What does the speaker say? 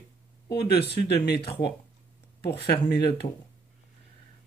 Au-dessus de mes 3 pour fermer le tour.